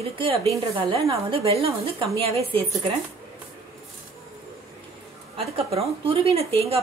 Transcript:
இருக்கு அப்படின்றதால நான் வந்து வெல்லம் வந்து கம்மியாகவே சேர்த்துக்கிறேன். அதுக்கப்புறம் துருவின தேங்காய்.